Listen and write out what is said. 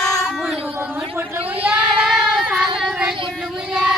మూడు మూడు పుట్లు ఉయ్యాల, సాలుకు పుట్లు ఉయ్యాల.